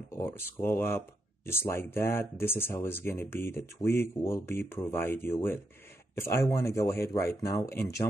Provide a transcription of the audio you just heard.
or scroll up just like that. This is how it's gonna be. The tweak will be provide you with. If I want to go ahead right now and jump